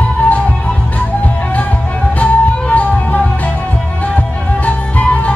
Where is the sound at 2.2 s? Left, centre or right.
Left.